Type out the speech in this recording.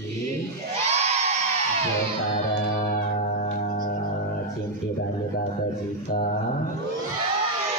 जयकारा चिमटे वाले बाबा जी का।